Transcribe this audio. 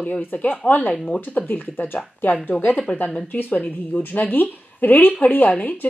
होई सकै online mode च तब्दील कीता जा। ध्यानजोग ऐ जे प्रधानमंत्री स्वनिधि योजना गी रेहड़ी फड़ी आह्लें।